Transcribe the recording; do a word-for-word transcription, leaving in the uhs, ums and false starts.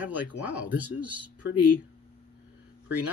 Like, wow, this is pretty, pretty nice.